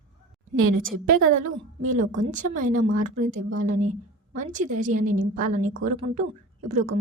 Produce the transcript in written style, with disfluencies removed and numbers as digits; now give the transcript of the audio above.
నేను చెప్పే కథలు మీలో కొంచెమైనా మార్పుని తేవాలని, మంచి ధైర్యాన్ని నింపాలని కోరుకుంటూ ఇప్పుడు ఒక.